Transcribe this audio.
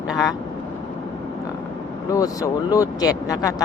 นะคะ รูด0รูด7แล้วก็